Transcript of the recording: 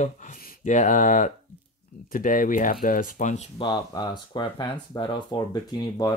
Yeah, today we have the SpongeBob SquarePants Battle for Bikini.